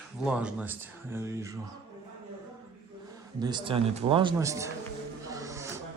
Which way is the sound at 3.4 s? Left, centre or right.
Centre.